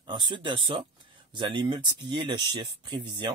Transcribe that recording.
Ensuite de ça, vous allez multiplier le chiffre prévision.